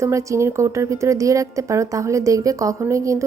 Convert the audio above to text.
তোমরা চিনির কৌটার ভিতরে দিয়ে রাখতে পারো, তাহলে দেখবে কখনোই কিন্তু